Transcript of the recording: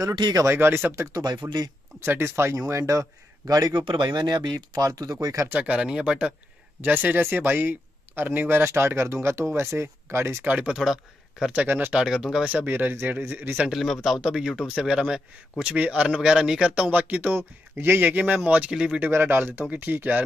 चलो ठीक है भाई, गाड़ी सब तक तो भाई फुल्ली सेटिस्फाई हूँ। एंड गाड़ी के ऊपर भाई मैंने अभी फालतू तो कोई खर्चा करा नहीं है, बट जैसे जैसे भाई अर्निंग वगैरह स्टार्ट कर दूंगा तो वैसे गाड़ी पर थोड़ा खर्चा करना स्टार्ट कर दूंगा। वैसे अभी रिसेंटली मैं बताऊं तो अभी यूट्यूब से वगैरह मैं कुछ भी अर्न वगैरह नहीं करता हूं। बाकी तो यही है कि मैं मौज के लिए वीडियो वगैरह डाल देता हूं कि ठीक है यार।